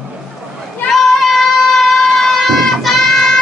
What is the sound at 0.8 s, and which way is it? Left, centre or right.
Child singing, centre.